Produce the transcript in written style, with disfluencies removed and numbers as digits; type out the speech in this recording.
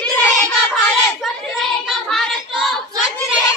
रहेगा भारत, स्वच्छ रहेगा भारत तो स्वच्छ रहेगा।